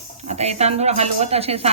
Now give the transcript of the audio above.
आता हे तांदूळ हलवत असे.